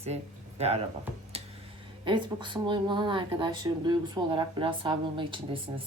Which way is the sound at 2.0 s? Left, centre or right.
Centre.